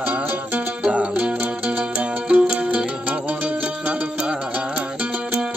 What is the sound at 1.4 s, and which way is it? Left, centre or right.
Music, right.